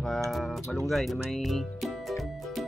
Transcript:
Malunggay na may.